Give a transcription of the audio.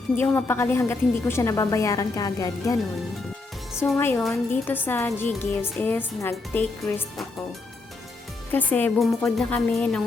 Hindi ako mapakali hanggat hindi ko siya nababayaran kagad. Ganun. So ngayon, dito sa GGives is nag-take risk ako. Kasi bumukod na kami ng